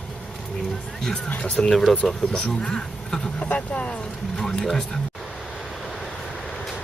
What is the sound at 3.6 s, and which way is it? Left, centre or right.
Speech, left.